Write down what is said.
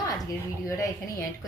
আজকের ভিডিওটা এখানেই এন্ড।